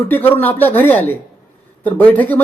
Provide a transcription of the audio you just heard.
Duty करून आपल्या घरी आले. तर बैठकीमध्ये.